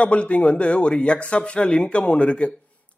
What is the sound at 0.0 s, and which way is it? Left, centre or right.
A man's voice, left.